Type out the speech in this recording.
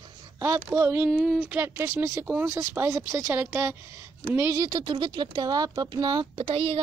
आपको इन करैक्टर्स में से कौन सा स्पाई सबसे अच्छा लगता है? मुझे तो तुर्गत लगता है, आप अपना बताइएगा।